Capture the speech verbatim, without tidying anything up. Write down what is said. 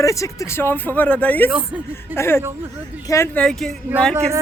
Çıktık, şu an Favara'dayız. Evet. Kent merke- merkezi.